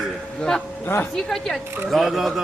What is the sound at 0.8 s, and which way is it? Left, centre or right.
Speech, left.